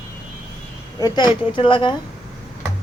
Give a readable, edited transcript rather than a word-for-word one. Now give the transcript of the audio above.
এটা এটা এটা লাগা।